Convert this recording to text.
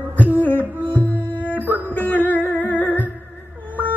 ที่มีบนดิน